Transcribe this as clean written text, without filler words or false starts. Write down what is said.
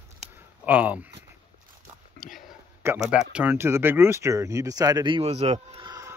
Got my back turned to the big rooster, and he decided he was a